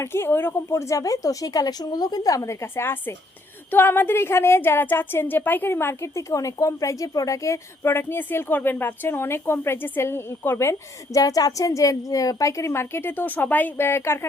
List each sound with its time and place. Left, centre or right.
0.0 s speech: left
0.7 s a woman's voice: left